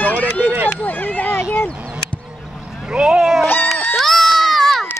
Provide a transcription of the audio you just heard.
Flytta på i vägen. Bra! Ja!